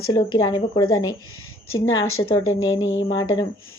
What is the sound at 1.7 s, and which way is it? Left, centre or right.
A woman's voice, left.